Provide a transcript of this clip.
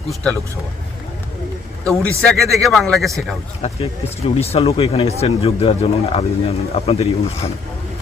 21টা লোকসভা। তো উড়িষ্যাকে দেখে বাংলাকে শেখা উচিত। আজকে কিছু কিছু উড়িষ্যার লোক এখানে এসেছেন যোগ দেওয়ার জন্য আবেদন জানালেন আপনাদের এই অনুষ্ঠানে।